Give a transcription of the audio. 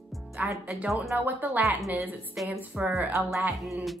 I don't know what the Latin is. It stands for a Latin